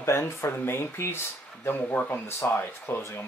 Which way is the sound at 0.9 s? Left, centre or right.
Left.